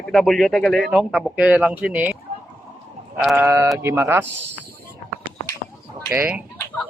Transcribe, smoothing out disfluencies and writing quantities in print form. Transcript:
OFW ta gali, nong, tabok kay lang sini. Guimaras. Okay.